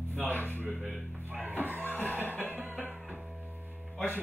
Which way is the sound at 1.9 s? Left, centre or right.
Left.